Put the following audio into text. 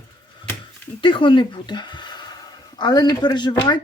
Тихо не буде. Але не переживайте.